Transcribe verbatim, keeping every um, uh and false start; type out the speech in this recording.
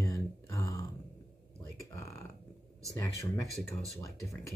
And um, like uh, snacks from Mexico, so like different